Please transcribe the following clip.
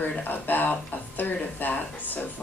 About a third of that so far.